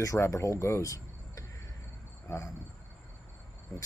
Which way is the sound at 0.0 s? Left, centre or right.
Left.